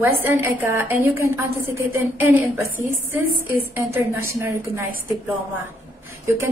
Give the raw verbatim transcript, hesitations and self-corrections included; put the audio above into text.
West and E C A, and you can authenticate in any embassy since it's international recognized diploma. You can